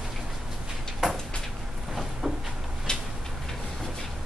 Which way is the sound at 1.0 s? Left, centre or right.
Centre.